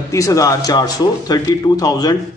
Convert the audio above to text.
32,400, 32,000।